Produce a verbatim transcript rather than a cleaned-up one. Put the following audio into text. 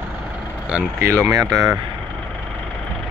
Gần ki lô mét.